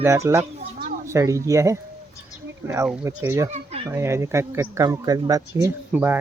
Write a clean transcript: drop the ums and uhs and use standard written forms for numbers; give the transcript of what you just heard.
આટલા સડી ગયા છે ને આવું બધું. જો અહીંયા હજી કાંઈક કાંઈક કામકાજ બાકી છે. બાય.